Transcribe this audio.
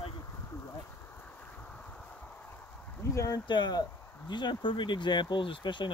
These aren't perfect examples, especially